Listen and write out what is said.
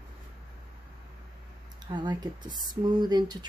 I like it to smooth into